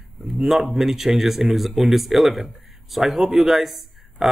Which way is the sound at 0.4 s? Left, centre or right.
Centre.